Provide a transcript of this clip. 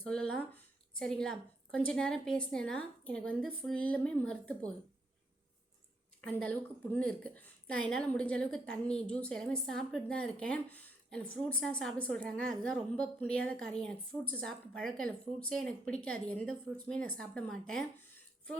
சொல்லலாம். சரிங்களா? கொஞ்ச நேரம் பேசினேன்னா எனக்கு வந்து ஃபுல்லுமே மரத்து போகுது. அந்த அளவுக்கு புண்ணு இருக்குது. நான் என்னால் முடிஞ்ச அளவுக்கு தண்ணி, ஜூஸ் எல்லாமே சாப்பிட்டுட்டு தான் இருக்கேன். எனக்கு ஃப்ரூட்ஸ்லாம் சாப்பிட சொல்கிறாங்க. அதுதான் ரொம்ப முடியாத காரியம். எனக்கு ஃப்ரூட்ஸு சாப்பிட்டு பழக்கம் இல்லை. ஃப்ரூட்ஸே எனக்கு பிடிக்காது. எந்த ஃப்ரூட்ஸுமே நான் சாப்பிட மாட்டேன்.